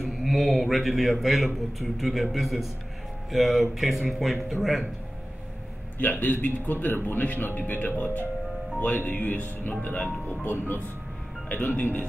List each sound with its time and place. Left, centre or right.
0.0 s a man's voice: centre
5.9 s speech: left